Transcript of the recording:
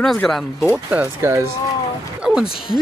Unas grandotas, guys. That one's